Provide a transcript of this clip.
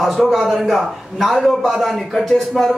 ఆ శ్లోక ఆధారంగా నాలుగవ పాదాన్ని కట్ చేస్తున్నారు.